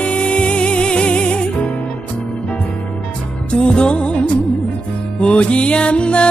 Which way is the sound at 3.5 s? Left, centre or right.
Left.